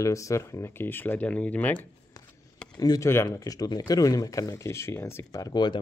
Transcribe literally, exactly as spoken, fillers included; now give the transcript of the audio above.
Először, hogy neki is legyen így meg. Úgyhogy annak is tudnék örülni, meg hát neki is hiányzik pár golden.